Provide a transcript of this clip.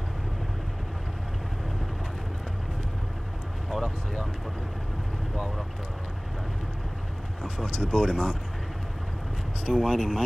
أوراق السيارة من فضلك وأوراق. How far to the border, Mark? Still waiting, mate.